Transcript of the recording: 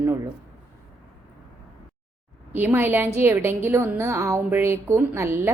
ഉള്ളൂ. ഈ മൈലാഞ്ചി എവിടെയെങ്കിലും ഒന്ന് ആവുമ്പോഴേക്കും നല്ല